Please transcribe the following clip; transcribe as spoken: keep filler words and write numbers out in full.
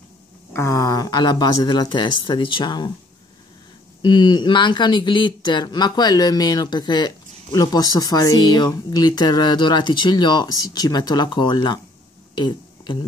a- alla base della testa, diciamo. Mm, mancano i glitter, ma quello è meno perché lo posso fare Sì. io. Glitter dorati ce li ho, sì, ci metto la colla e, e.